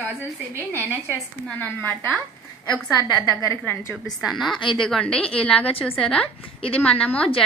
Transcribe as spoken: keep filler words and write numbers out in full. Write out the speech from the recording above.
Tassels ఇవి నేనే చేసుకున్నాను అనమాట. ఒకసారి దగ్గరికి రండి చూపిస్తాను. ఇదిగోండి ఇలాగ చూసారా, ఇది మనము.